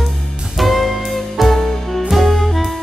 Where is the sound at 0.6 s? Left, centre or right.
Centre.